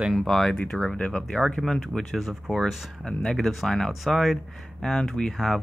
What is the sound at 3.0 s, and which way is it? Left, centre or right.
Speech, centre.